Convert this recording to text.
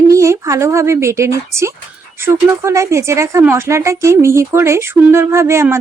নিয়ে ভালোভাবে বেটে নিচ্ছি। শুকনো খোলায় ভেজে রাখা মশলাটাকে মিহি করে সুন্দরভাবে।